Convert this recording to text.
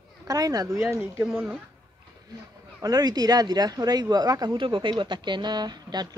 Kararĩ na thuya nyingĩ mũno. Ona rĩu itirĩ irathira, ũraigua wakahutũka ũkaigua ta kena.